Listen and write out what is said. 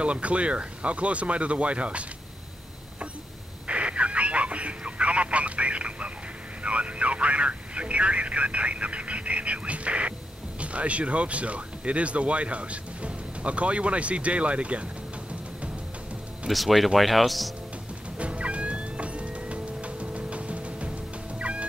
I'm clear. How close am I to the White House? You're close. You'll come up on the basement level. Now, as a no-brainer, security's gonna tighten up substantially. I should hope so. It is the White House. I'll call you when I see daylight again. This way to White House?